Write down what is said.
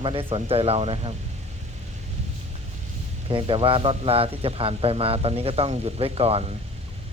ไม่ได้สนใจเรานะครับ เพียงแต่ว่ารถลาที่จะผ่านไปมาตอนนี้ก็ต้องหยุดไว้ก่อน